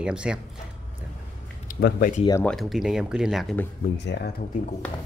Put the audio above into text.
Anh em xem. Vâng, vậy thì mọi thông tin anh em cứ liên lạc với mình sẽ thông tin cụ thể.